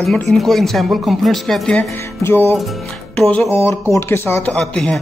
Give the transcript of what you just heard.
Helmet, इनको ensemble components कहते हैं जो ट्राउज़र और कोट के साथ आते हैं।